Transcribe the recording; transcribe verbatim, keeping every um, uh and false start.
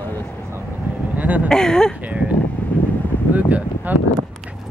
Lettuce or something, maybe. Carrot. Luca, come back.